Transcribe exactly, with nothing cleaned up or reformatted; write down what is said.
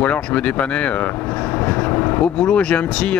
Ou alors je me dépannais euh, au boulot, j'ai un petit